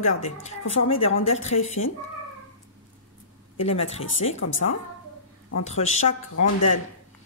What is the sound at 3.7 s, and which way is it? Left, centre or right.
Speech, centre.